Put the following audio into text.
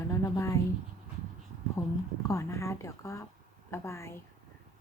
เราระบาย ผมก่อนนะคะ เดี๋ยวก็ระบาย